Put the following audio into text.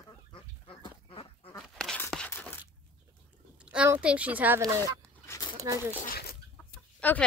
I don't think she's having it. Can I just... Okay.